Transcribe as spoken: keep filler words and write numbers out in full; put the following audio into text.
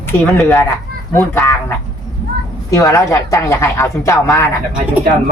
ที่มันเรือน่ะ มูลกลางน่ะ ที่ว่าเราอยากจังอยากให้เอาชุมเจ้ามาน่ะ อยากให้ชุมเจ้า